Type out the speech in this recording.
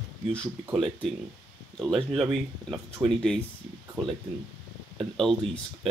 you should be collecting a legendary, and after 20 days, you'll be collecting an LD.